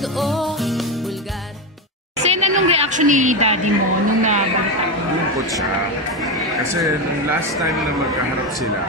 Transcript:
O, Bulgar. Sen, anong reaction ni daddy mo nung nabalita? Lungkot siya. Kasi nung last time na magkaharap sila,